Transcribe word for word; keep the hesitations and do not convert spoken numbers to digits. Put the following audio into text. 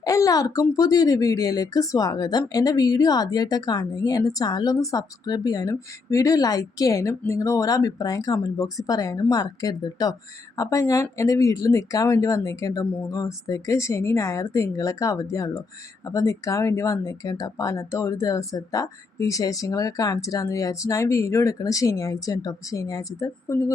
എല്ലാവർക്കും പുതിയൊരു വീഡിയോയിലേക്ക് സ്വാഗതം. എന്റെ വീഡിയോ ആദ്യമായിട്ടാണ് കാണുന്നെങ്കിൽ എന്റെ ചാനലൊന്ന് സബ്സ്ക്രൈബ് ചെയ്യാനും വീഡിയോ ലൈക്ക് ചെയ്യാനും നിങ്ങളുടെ ഓരോ അഭിപ്രായം കമൻറ്റ് ബോക്സിൽ പറയാനും മറക്കരുത് കേട്ടോ. അപ്പം ഞാൻ എന്റെ വീട്ടിൽ നിൽക്കാൻ വേണ്ടി വന്നേക്കേണ്ടോ മൂന്ന് ദിവസത്തേക്ക്. ശനി ഞായർ തിങ്കളൊക്കെ അവധിയാണല്ലോ. അപ്പം നിൽക്കാൻ വേണ്ടി വന്നേക്കേട്ടോ. അപ്പോൾ അതിനകത്ത് ഒരു ദിവസത്തെ വിശേഷങ്ങളൊക്കെ കാണിച്ചു തരാമെന്ന് വിചാരിച്ചു. ഞാൻ വീഡിയോ എടുക്കുന്നത് ശനിയാഴ്ച കേട്ടോ. അപ്പോൾ ശനിയാഴ്ചത്തെ കുഞ്ഞു.